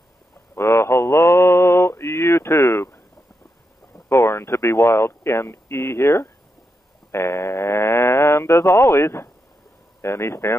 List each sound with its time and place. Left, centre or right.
0.6 s mantra: left
4.1 s a sound: left
10.0 s speech: left